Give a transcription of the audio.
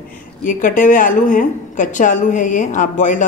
ये कटे हुए आलू हैं, कच्चा आलू है ये, आप बॉइल्ड।